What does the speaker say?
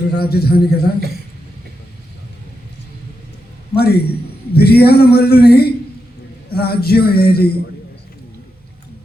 రాజధాని కదా. మరి విరియాల మల్లుని రాజ్యం ఏది?